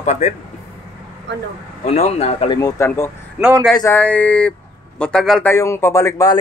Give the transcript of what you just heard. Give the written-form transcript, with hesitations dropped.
Kapatid? Ano? Unom, nakalimutan ko. Noon guys ay matagal tayong pabalik-balik.